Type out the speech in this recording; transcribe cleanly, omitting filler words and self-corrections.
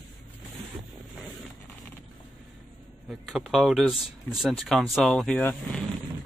The cup holders in the centre console here.